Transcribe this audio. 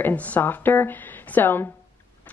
And softer. So